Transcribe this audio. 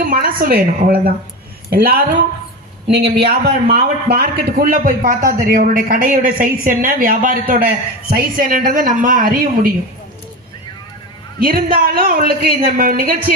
மனசு வேணும், அவ்வளோதான். எல்லாரும் நீங்கள் வியாபார மார்க்கெட்டுக்குள்ளே போய் பார்த்தா தெரியும் அவருடைய கடையோட சைஸ் என்ன, வியாபாரத்தோட சைஸ் என்னன்றதை நம்ம அறிய முடியும். இருந்தாலும் அவங்களுக்கு இந்த நிகழ்ச்சி.